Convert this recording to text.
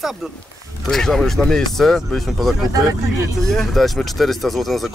Dojeżdżamy już na miejsce, byliśmy po zakupy. Wydaliśmy 400 zł na zakupy.